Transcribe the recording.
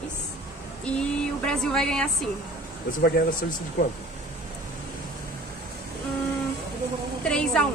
E o Brasil vai ganhar sim. O Brasil vai ganhar da Suíça de quanto? 3-1.